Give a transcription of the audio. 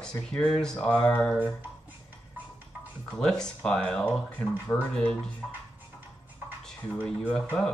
So here's our Glyphs file converted to a UFO.